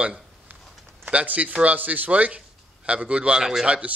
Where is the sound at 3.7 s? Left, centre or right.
Right.